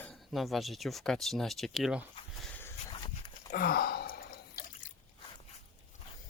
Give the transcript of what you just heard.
Nowa życiówka, 13 kg.